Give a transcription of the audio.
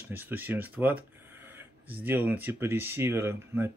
170 Ватт. Сделано типа ресивера на